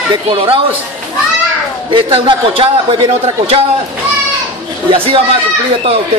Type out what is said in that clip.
De colorados. Esta es una cochada, pues viene otra cochada. Y así vamos a cumplir de todo ustedes.